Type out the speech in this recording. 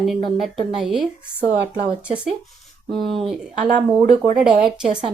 12 ఉన్నట్టున్నాయి. సో అట్లా వచ్చేసి అలా 3 కూడా డివైడ్ చేశాను.